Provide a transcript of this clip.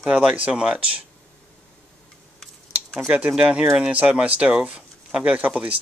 that I like so much. I've got them down here and inside my stove. I've got a couple of these.